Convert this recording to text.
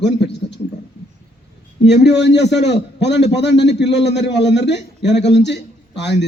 పెట్టుకొచ్చుకుంటాడు. MDO ఏం చేస్తాడు? పదండి పదండి అని పిల్లలందరినీ వాళ్ళందరినీ వెనకల నుంచి ఆయన.